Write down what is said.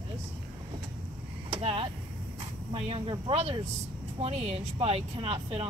That my younger brother's 20-inch bike cannot fit on.